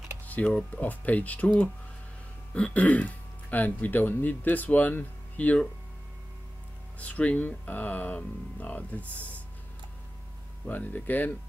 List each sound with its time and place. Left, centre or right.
0.3 s speech: left
7.0 s speech: centre
10.7 s speech: left